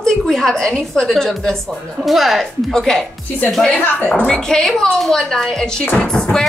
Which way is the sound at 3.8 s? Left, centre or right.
Left.